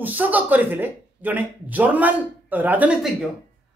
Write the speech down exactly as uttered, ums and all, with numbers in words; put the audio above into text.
ଉତ୍ସର୍ଗ କରିଥିଲେ ଜଣେ ଜର୍ମାନ ରାଜନୀତିଜ୍ଞ।